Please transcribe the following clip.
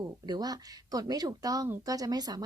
หรือว่ากดไม่ถูกต้องก็จะไม่สามารถ